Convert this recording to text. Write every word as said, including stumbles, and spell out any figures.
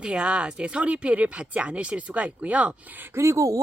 돼야 이제 서리 피해를 받지 않으실 수가 있고요. 그리고.